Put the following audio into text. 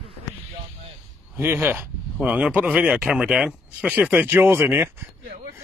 Yeah. Well, I'm going to put the video camera down, especially if there's jaws in here. Yeah.